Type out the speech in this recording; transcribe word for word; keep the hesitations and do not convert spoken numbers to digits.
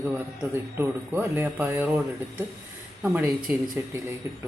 വറുത്തത് ഇട്ട് കൊടുക്കുകയോ അല്ലെങ്കിൽ ആ പയറോടെടുത്ത് നമ്മുടെ ഈ ചീനിച്ചട്ടിയിലേക്ക് ഇട്ട്.